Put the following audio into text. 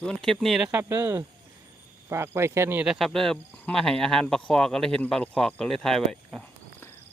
ส่วนคลิปนี้นะครับเด้อ ฝากไว้แค่นี้นะครับเด้อมาให้อาหารปลาคอก็เลยเห็นปลาลูกคอก็เลยถ่ายไว้